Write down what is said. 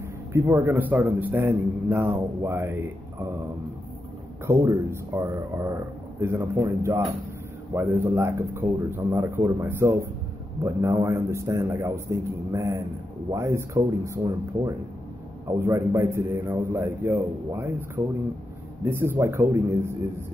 People are going to start understanding now why coders is an important job, why there's a lack of coders. I'm not a coder myself, but now I understand. Like, I was thinking, man, why is coding so important? I was riding bike today and I was like, yo, why is coding? This is why coding is